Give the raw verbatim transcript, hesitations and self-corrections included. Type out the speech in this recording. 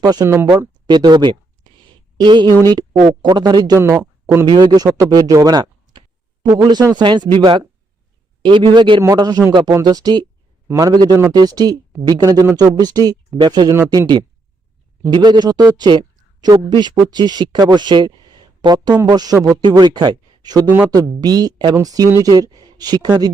Percent নম্বর পেতে হবে। এ unit ও কোটাধারীর জন্য কোনো বিভাগীয় শর্ত প্রযোজ্য হবে না। পপুলেশন সায়েন্স বিভাগ, এই বিভাগের মোট আসন সংখ্যা পঞ্চাশটি, মানবিকের জন্য তেইশটি, বিজ্ঞানের জন্য চব্বিশটি, ব্যবসার জন্য তিনটি। বিভাগীয় শর্ত হচ্ছে, চব্বিশ পঁচিশ শিক্ষাবর্ষের প্রথম বর্ষ ভর্তি পরীক্ষায় শুধুমাত্র বি এবং সি ইউনিটের শিক্ষার্থীদের।